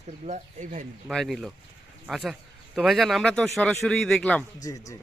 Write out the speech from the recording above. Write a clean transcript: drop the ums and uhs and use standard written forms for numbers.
এই ভাই নিল। ভাই নিল। আচ্ছা, তো ভাইজান আমরা তো সরাসরি দেখলাম। জি জি।